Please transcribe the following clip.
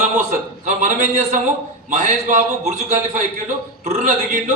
వస్తుంది. కానీ మనం ఏం చేస్తాము? Mahesh Babu Burj Khalifa ఎక్కిండు, టుర్రున దిగిండు.